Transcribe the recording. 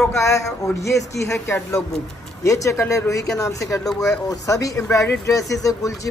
का है और ये इसकी है कैटलॉग बुक। ये चेक कर ले, रूही के नाम से कैटलॉग बुक है और सभी एम्ब्रॉयडरी ड्रेसेस है गुलजी।